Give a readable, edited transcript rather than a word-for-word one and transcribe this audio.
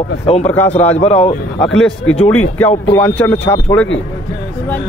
ओम प्रकाश राजभर और अखिलेश की जोड़ी क्या पूर्वांचल में छाप छोड़ेगी?